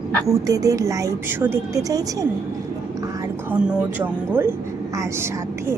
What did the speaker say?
ভূতেদের live show দেখতে চাইছেন? আর ঘন জঙ্গল আর সাথে।